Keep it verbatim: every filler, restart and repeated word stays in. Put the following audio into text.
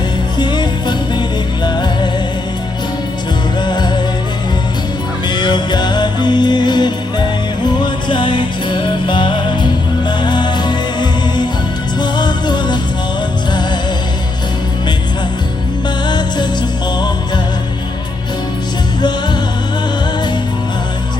คิดฝันไปได้ไกล เท่าไร มีโอกาสได้ยืนในหัวใจเธอบ้างไหม ถอนตัวและถอนใจ ไม่ทันแม้เธอจะมองกัน ฉันร้ายอาจ